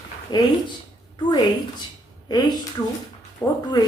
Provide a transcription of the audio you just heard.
H, 2H, H2 O 2H।